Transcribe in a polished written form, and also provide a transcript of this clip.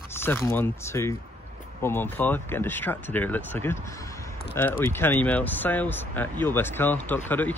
712 115. Getting distracted here, it looks so good. Or you can email sales@yourbestcar.co.uk.